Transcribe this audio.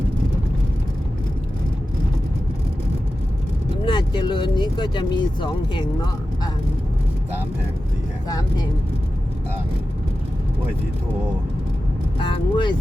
อำนาจเจริญนี้ก็จะมีสองแห่งเนาะอ่าง สามแห่งสี่แห่ง สามแห่ง อ่าง ห้วยสีโท อ่างห้วย